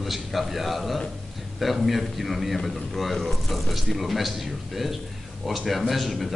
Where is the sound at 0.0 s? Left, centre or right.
Centre.